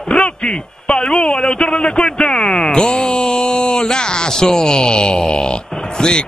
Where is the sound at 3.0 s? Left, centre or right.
Centre.